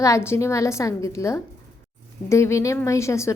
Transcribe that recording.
आजीने मला सांगितलं, देवीने महिषासूर.